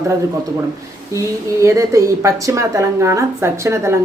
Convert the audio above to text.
భద్రాద్రి కొత్తగూడెం. ఈ ఏదైతే ఈ పశ్చిమ తెలంగాణ, దక్షిణ తెలంగాణ.